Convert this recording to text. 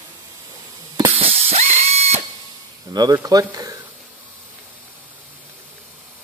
Another click.